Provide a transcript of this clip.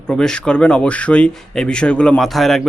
প্রবেশ করবেন অবশ্যই এই বিষয়গুলো মাথায় রাখবেন।